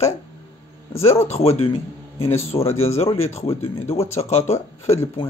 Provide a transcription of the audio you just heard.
0 3 demi، يعني الصورة ديال 0 اللي هي 3 demi. هذا هو التقاطع في هاد ال point.